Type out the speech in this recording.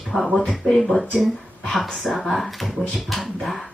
싶어하고 특별히 멋진 박사가 되고 싶어한다.